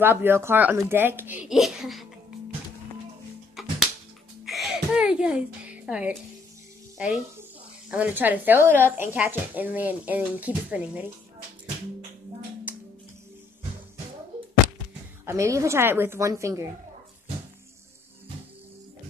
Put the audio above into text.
Drop your car on the deck. Yeah. Alright, guys. Alright. Ready? I'm gonna try to throw it up and catch it and land and then keep it spinning. Ready? Or maybe if I try it with one finger.